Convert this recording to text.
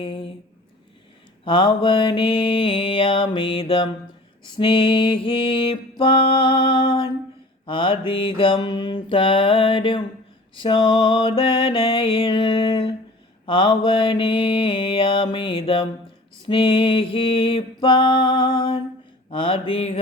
അവനെ അമിതം സ്നേഹിപ്പാൻ അധികം തരും ശോധനയിൽ. അവനെ അമിതം സ്നേഹിപ്പാൻ അധികം.